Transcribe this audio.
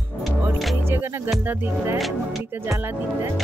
और यही जगह ना गंदा दिख रहा है, मकड़ी का जाला दिख रहा है।